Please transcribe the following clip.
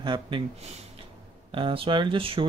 Happening. So I will just show